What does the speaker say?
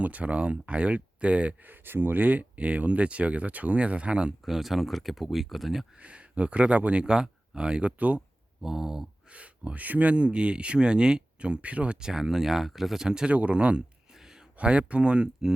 처럼 아열대 식물이 온대 지역에서 적응해서 사는, 저는 그렇게 보고 있거든요. 그러다 보니까 이것도 휴면이 좀 필요하지 않느냐. 그래서 전체적으로는 화훼품은